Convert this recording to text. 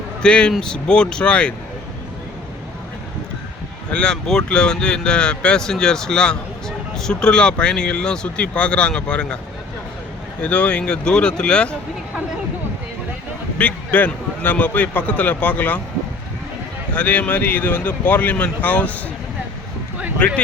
Thames boat ride. எல்லாம் போட்டில் வந்து இந்த பேசஞ்சர்ஸ்லாம், சுற்றுலா பயணிகள்லாம் சுற்றி பார்க்குறாங்க பாருங்கள். ஏதோ இங்கே தூரத்தில் பிக் பென், நம்ம போய் பக்கத்தில் பார்க்கலாம். அதே மாதிரி இது வந்து பார்லிமெண்ட் ஹவுஸ்.